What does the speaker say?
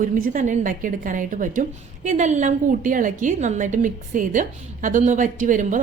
ഒരുമിച്ച് തന്നെ ഉണ്ടാക്കിയെടുക്കാനായിട്ട് പറ്റും. ഇനി ഇതെല്ലാം കൂട്ടി ഇളക്കി നന്നായിട്ട് മിക്സ് ചെയ്ത് അതൊന്ന് വറ്റി വരുമ്പോൾ